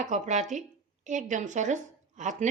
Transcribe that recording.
કપડાથી એકદમ સરસ હાથને.